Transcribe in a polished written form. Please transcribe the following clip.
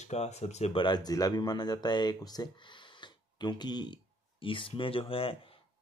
का सबसे बड़ा ज़िला भी माना जाता है एक उससे, क्योंकि इसमें जो है।